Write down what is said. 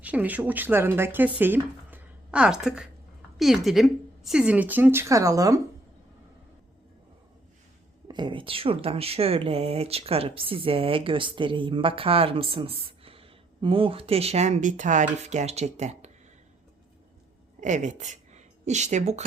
Şimdi şu uçlarını da keseyim. Artık bir dilim sizin için çıkaralım. Evet, şuradan şöyle çıkarıp size göstereyim. Bakar mısınız? Muhteşem bir tarif gerçekten. Evet, işte bu.